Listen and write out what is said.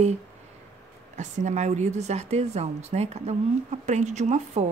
Assim, na maioria dos artesãos, né? Cada um aprende de uma forma.